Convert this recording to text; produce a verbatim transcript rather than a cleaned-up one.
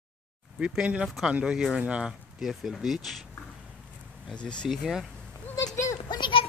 Repainting of condo here in uh, Deerfield Beach, as you see here.